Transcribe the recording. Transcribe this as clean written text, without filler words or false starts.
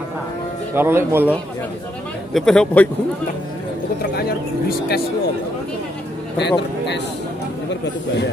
Karo lek molo. Nyopir apa iku? Tuku truk anyar bis cash ku apa? Truk apa? Cash. Nyopir batu bara.